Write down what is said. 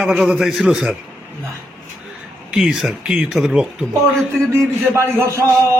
চাঁদা টাদা চাইছিল স্যার? না। কি স্যার, কি তাদের বক্তব্য? পরের থেকে নিয়ে নিছে বাড়ি ঘর সব।